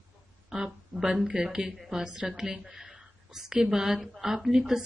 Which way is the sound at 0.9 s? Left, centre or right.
Centre.